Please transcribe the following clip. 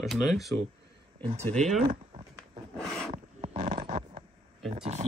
Now, so into there, into